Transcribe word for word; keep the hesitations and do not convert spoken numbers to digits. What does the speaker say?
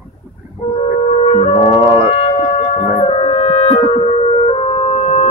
No, ale to nejde.